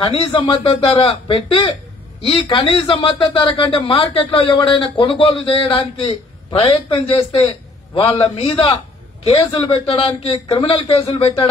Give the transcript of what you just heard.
కనీస మద్దతు ధర పెట్టి ఈ కనీస మద్దతు ధర కంటే మార్కెట్లో ఎవడైనా కొనుగోలు చేయడానికి ప్రయత్నం చేస్తే వాళ్ళ మీద కేసులు పెట్టడానికి, క్రిమినల్ కేసులు పెట్టడానికి.